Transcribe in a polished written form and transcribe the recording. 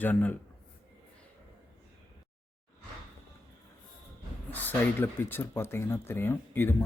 ஜன்னல். சைடில் பிக்சர் பார்த்தீங்கன்னா தெரியும். இது.